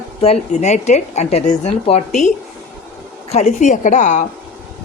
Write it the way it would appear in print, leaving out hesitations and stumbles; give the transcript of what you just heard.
Dal United అంటే regional party కలిసి అక్కడ.